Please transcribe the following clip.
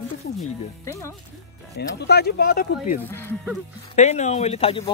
Muita formiga. Tem não. Tem não? Tu tá de bota, Cupido. Tem não, ele tá de bota.